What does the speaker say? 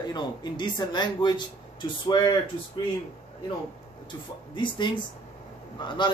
Indecent language, to swear, to scream, these things, not.